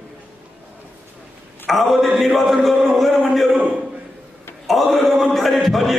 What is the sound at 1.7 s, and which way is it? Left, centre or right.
A man's voice, centre.